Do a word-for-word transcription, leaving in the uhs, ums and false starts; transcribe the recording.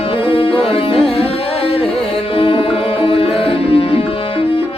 ઉગશે રે લોલ.